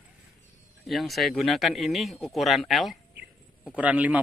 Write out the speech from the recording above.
Yang saya gunakan ini ukuran L, ukuran 50.